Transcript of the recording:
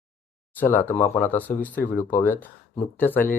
चला तर मग आपण आता सविस्तर व्हिडिओ पाहूयात. नुकत्याच आलेल्या.